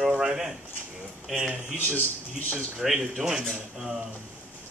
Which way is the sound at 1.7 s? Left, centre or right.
Left.